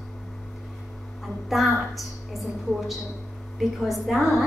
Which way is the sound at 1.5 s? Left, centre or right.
Centre.